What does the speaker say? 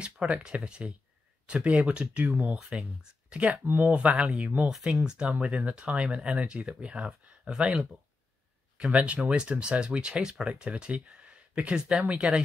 Productivity to be able to do more things, to get more value, more things done within the time and energy that we have available. Conventional wisdom says we chase productivity because then we get a